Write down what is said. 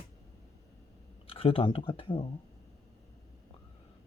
그래도 안 똑같아요.